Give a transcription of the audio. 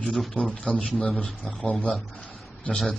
Жүрөктү ооруткан ушундай бир акыбалда жашайт.